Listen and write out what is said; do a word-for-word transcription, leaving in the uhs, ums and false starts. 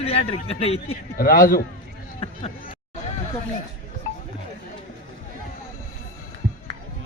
Raju.